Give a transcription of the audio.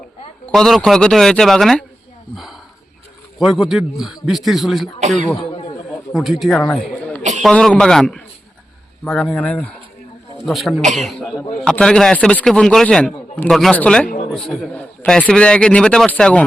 কত ক্ষয়ক্ষতি হয়েছে বাগানে? ক্ষয়ক্ষতি 20, 30, 40 লাখ টাকা হইব। কোনো ঠিক ঠিকানা নাই। কত বাগান? বাগান এখানে 10 খানির মতো। আপনারা কি ফায়ার সার্ভিসকে ফোন করেছেন ঘটনাস্থলে? ফায়ার সার্ভিস একে নিভাতে পারছে আগুন?